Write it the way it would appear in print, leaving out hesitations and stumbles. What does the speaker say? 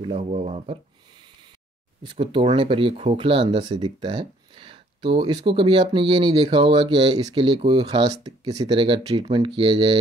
खुला हुआ वहाँ पर। इसको तोड़ने पर ये खोखला अंदर से दिखता है। तो इसको कभी आपने ये नहीं देखा होगा कि इसके लिए कोई ख़ास किसी तरह का ट्रीटमेंट किया जाए।